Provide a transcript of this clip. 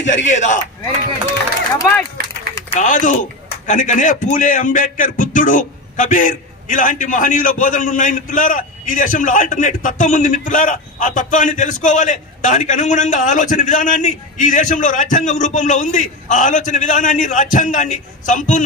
జరిగేదా? కాదు. కనుకనే పూలే, అంబేద్కర్, బుద్ధుడు, కబీర్ ఇలాంటి మహనీయుల బోధనలు ఉన్నాయి మిత్రులారా. ఈ దేశంలో ఆల్టర్నేట్ తత్వం ఉంది మిత్రులారా. ఆ తత్వాన్ని తెలుసుకోవాలి. దానికి అనుగుణంగా ఆలోచన విధానాన్ని ఈ దేశంలో రాజ్యాంగం రూపంలో ఉంది. ఆ ఆలోచన విధానాన్ని, రాజ్యాంగాన్ని సంపూర్ణ.